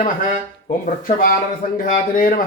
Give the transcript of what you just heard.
నమః. ఓం వృక్షవానర సంఘాతినే నమః.